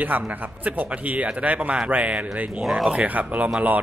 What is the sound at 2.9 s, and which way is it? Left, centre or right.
Speech, right.